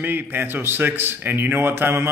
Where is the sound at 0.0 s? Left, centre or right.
Right.